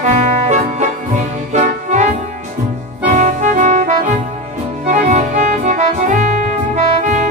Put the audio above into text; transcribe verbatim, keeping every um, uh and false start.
(no speech)